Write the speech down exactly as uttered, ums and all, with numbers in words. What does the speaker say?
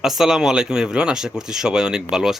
আসসালামু আলাইকুম এভরিওয়ান, আশা করছি সবাই অনেক ভালো আছেন।